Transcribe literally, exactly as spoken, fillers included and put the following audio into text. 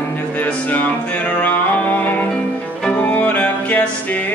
And if there's something wrong, who would have guessed it?